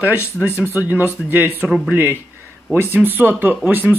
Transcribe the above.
Потрачено 799 рублей. 800.